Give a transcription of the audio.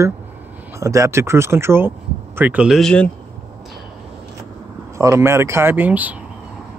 Adaptive cruise control, pre-collision, automatic high beams.